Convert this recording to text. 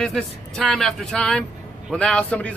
Business time after time. Well, now somebody's